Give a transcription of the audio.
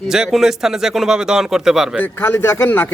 যে কোনো স্থানে যে কোনো ভাবে দহন করতে পারবে। খালি দেখেন না।